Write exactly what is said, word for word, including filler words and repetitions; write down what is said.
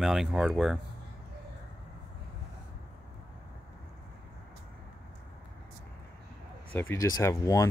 Mounting hardware. So if you just have one